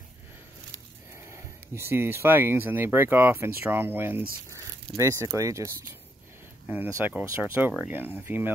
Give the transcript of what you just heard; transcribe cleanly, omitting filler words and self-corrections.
You see these flaggings, and they break off in strong winds. Basically, just, and then the cycle starts over again. The female